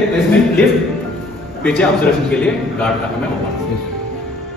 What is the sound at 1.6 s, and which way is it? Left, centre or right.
A man's voice, centre.